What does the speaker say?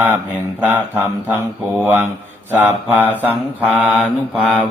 ภแห่งพระธรรมทั้งปวง สัพพสังฆานุภา